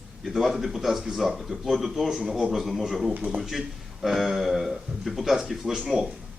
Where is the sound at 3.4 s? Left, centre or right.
Centre.